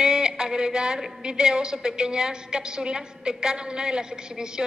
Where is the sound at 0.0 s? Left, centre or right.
Right.